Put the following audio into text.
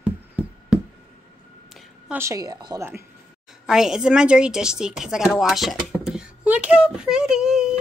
I'll show you it. Hold on. All right, it's in my dirty dish seat because I got to wash it. Look how pretty.